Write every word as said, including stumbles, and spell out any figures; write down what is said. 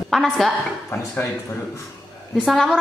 Panas gak? Panas sekali baru. Di salamu.